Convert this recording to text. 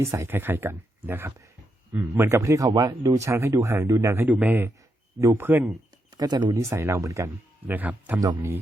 นิสัยคล้ายๆกันนะครับ เหมือนกับที่เขาว่าดูช้างให้ดูหางดูนางให้ดูแม่ ดูเพื่อนก็จะรู้นิสัยเราเหมือนกันนะครับทำนองนี้